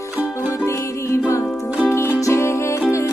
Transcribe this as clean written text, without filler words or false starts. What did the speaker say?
ओ तेरी बातों की चहक।